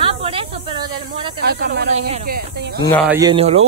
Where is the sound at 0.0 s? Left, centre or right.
Centre.